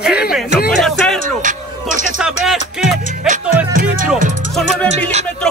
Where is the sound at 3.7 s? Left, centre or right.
Right.